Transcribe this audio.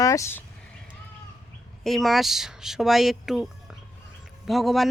এই মাস সবাই একটু ভগবান।